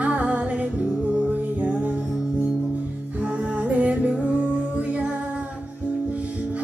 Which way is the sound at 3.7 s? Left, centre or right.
Right.